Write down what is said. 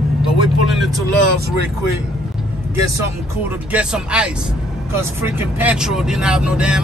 But we're pulling it to Love's real quick. Get something cool to get some ice. Cause freaking petrol didn't have no damn